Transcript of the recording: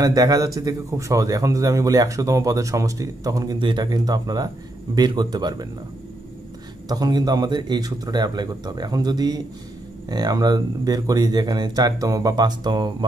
দেখা যাচ্ছে দেখে খুব সহজে। এখন যদি আমি বলি 100তম পদের সমষ্টি, তখন কিন্তু এটা কিন্তু আপনারা বের করতে পারবেন না, তখন কিন্তু আমাদের এই সূত্রটা অ্যাপ্লাই করতে হবে। এখন যদি আমরা বের করি যে এখানে 4তম বা 5তম বা